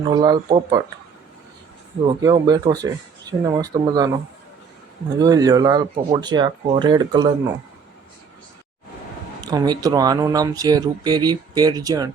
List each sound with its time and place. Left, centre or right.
0.0 s speech: centre
2.2 s speech: centre
5.2 s speech: centre
9.4 s speech: centre